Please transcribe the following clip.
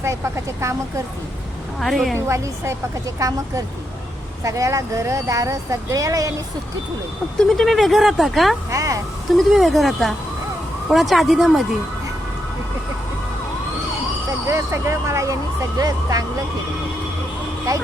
स्वयंपाकाचे कामं करते. अरे. छोटीवाली स्वयंपाकाचे कामं करते. सगळ्याला घर दार सगळ्याला यांनी सुखी ठेवलंय. मग तुम्ही तुम्ही वेगळं राहता का? हा. तुम्ही तुम्ही वेगळं राहता, कोणाच्या अधीनामध्ये? सगळं सगळं मला यांनी सगळं चांगलं केलं. काही.